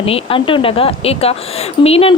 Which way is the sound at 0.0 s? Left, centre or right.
Left.